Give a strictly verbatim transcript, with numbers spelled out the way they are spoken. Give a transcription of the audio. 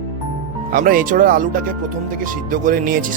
আমরা এঁচোড়ের আলুটাকে প্রথম থেকে সিদ্ধ করে নিয়েছি।